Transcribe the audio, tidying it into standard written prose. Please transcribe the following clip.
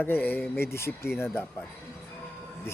Eh, may disiplina dapat.